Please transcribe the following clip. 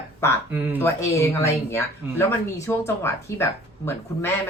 ปัดตัวเองอะไรอย่างเงี้ย แล้วมันมีช่วงจังหวะที่แบบเหมือนคุณแม่